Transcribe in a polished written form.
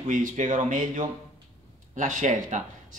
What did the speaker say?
Qui vi spiegherò meglio la scelta.